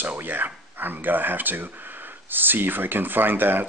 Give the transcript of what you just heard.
So yeah, I'm gonna have to see if I can find that.